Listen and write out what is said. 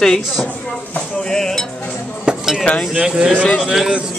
Cease. Oh yeah. Okay. Cheers.